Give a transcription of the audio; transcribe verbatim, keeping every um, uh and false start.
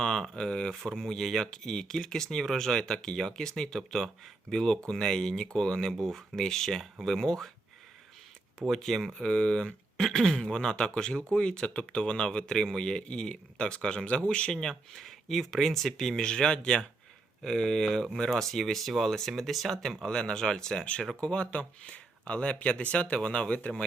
Е, формує як і кількісний врожай, так і якісний, тобто білок у неї ніколи не був нижче вимог. Потім е, вона також гілкується, тобто вона витримує і, так скажемо, загущення, і, в принципі, міжряддя. Е, ми раз її висівали сімдесятим, але, на жаль, це широковато. Але п'ятдесяте вона витримає.